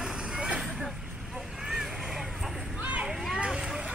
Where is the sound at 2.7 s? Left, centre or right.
Right.